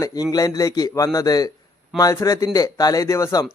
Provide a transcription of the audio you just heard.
ഇംഗ്ലണ്ടിലേക്ക് വന്നത്. മത്സരത്തിന്റെ തലേദിവസം.